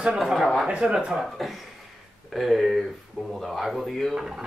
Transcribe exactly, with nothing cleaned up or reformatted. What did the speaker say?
Eso no es tabaco, eso no es tabaco. Eh, como tabaco, tío.